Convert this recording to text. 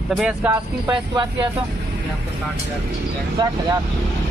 तो भैया इसका आस्किंग प्राइस की बात किया तो ये आपको 60,000 मिल जाएगा। 60,000।